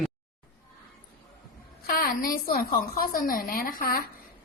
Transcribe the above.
ค่ะ ในส่วนของข้อเสนอแนะนะคะ